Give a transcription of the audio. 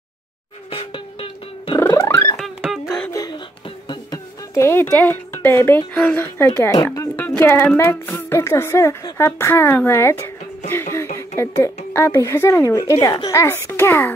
Baby, okay, yeah, Max, it's a pirate. I'll be anyway, it a scout.